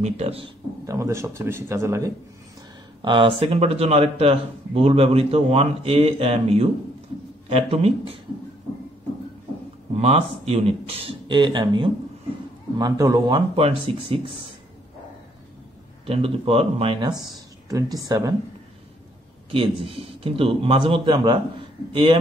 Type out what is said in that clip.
Metre, এটা আমাদের সবচেয়ে বেশি কাজে লাগে। সেকেন্ড পার্টের জন্য আরেকটা বহুল ব্যবহৃত 1 AMU, atomic mass unit, AMU মানটা হলো 1.66 10 to the power minus 27 kg। কিন্তু মাঝে মধ্যে আমরা